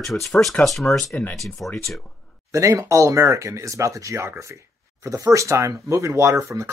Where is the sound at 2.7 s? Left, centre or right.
Right.